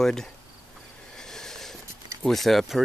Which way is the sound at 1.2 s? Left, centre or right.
Centre.